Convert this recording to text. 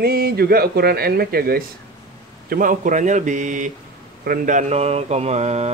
Ini juga ukuran NMAX ya guys. Cuma ukurannya lebih rendah 0,